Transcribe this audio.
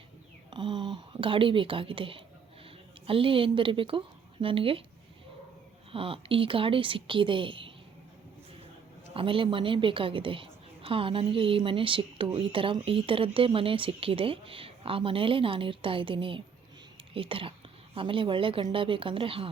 ಗಾಡಿ ಬೇಕಾಗಿದೆ. ಅಲ್ಲಿ ಏನು ಬರಿಬೇಕು? ನನಗೆ ಈ ಗಾಡಿ ಸಿಕ್ಕಿದೆ. ಆಮೇಲೆ ಮನೆ ಬೇಕಾಗಿದೆ. ಹಾಂ, ನನಗೆ ಈ ಮನೆ ಸಿಕ್ತು, ಈ ಥರದ್ದೇ ಮನೆ ಸಿಕ್ಕಿದೆ, ಆ ಮನೆಯಲ್ಲೇ ನಾನು ಇರ್ತಾ ಇದ್ದೀನಿ, ಈ ಥರ. ಆಮೇಲೆ ಒಳ್ಳೆಯ ಗಂಡ ಬೇಕಂದರೆ ಹಾಂ.